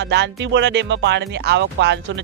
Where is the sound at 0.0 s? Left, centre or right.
Right.